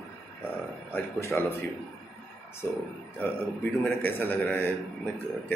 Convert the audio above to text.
I request all of you. So video मेरा कैसा लग रहा है, मैं।